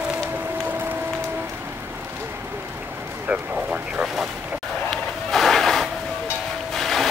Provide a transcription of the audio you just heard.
741 Charlie 1.